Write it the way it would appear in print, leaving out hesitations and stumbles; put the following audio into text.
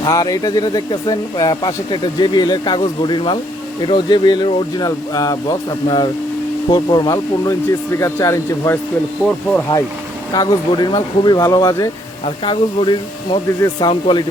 আর এটা যেটা দেখতেছেন পাশেরটা, এটা জেবিএল এর কাগজ বডির মাল। এটাও জেবিএল এর অরিজিনাল বক্স, আপনার 4-4 মাল, 15 inch speaker, 4 inch voice coil, 4-4 high, কাগজ বডির মাল, খুবই ভালো বাজে। আর কাগজ বডির মধ্যে যে সাউন্ড কোয়ালিটি।